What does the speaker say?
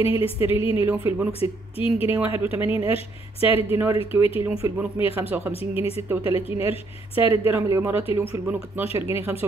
الجنيه الاسترليني اليوم في البنوك 60 جنيه 81 قرش. سعر الدينار الكويتي اليوم في البنوك 155 جنيه 36 قرش. سعر الدرهم الإماراتي اليوم في البنوك 12 جنيه.